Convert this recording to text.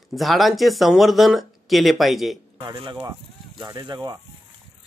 झाडांचे संवर्धन केले पाहिजे. झाडे लगवा, झाडे जगवा.